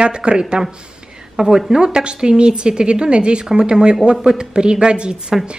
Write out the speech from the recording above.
Открыто. Вот, ну, так что имейте это в виду, надеюсь, кому-то мой опыт пригодится.